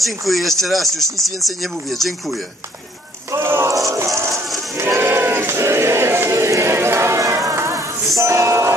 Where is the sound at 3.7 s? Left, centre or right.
Right.